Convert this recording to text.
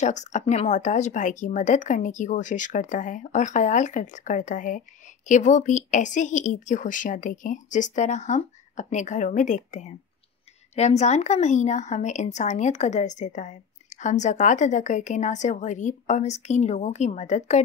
शख्स अपने मोहताज भाई की मदद करने की कोशिश करता है और ख़याल करता है कि वो भी ऐसे ही ईद की खुशियाँ देखें जिस तरह हम अपने घरों में देखते हैं। रमज़ान का महीना हमें इंसानियत का दर्स देता है। हम ज़कात अदा करके ना सिर्फ गरीब और मिस्कीन लोगों की मदद करते।